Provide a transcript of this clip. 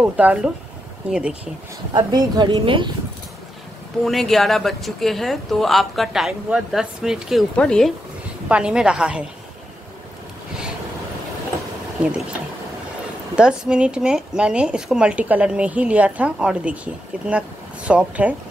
उतार लूँ। ये देखिए अभी घड़ी में 10:45 बज चुके हैं, तो आपका टाइम हुआ 10 मिनट के ऊपर ये पानी में रहा है। ये देखिए 10 मिनट में मैंने इसको मल्टी कलर में ही लिया था और देखिए कितना सॉफ्ट है।